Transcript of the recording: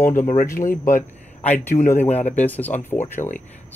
Owned them originally, but I do know they went out of business, unfortunately.